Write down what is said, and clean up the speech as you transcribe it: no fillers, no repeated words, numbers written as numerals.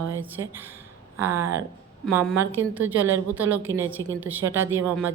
হয়েছে। আর মাম্মার কিন্তু জলের বোতলও কিনেছি, কিন্তু সেটা দিয়ে মাম্মা।